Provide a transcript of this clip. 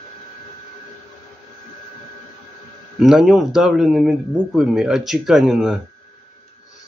На нем вдавленными буквами отчеканено.